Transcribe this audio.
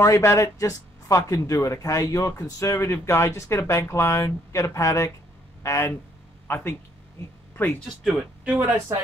Worry about it. Just fucking do it, okay? You're a conservative guy. Just get a bank loan, get a paddock, and I think, please, just do it. Do what I say.